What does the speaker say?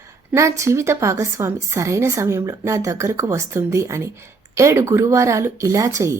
నా జీవిత భాగస్వామి సరైన సమయంలో నా దగ్గరకు వస్తుంది అని 7 గురువారాలు ఇలా చెయ్యి.